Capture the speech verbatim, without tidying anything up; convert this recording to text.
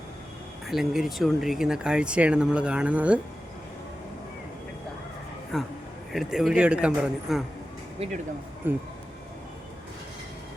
അലങ്കരിച്ചുകൊണ്ടിരിക്കുന്ന കാഴ്ചയാണ് നമ്മൾ കാണുന്നത്. ആ, എടുത്ത് വീഡിയോ എടുക്കാൻ പറഞ്ഞു. ആ. വീഡിയോ എടുക്കാം. ഉം.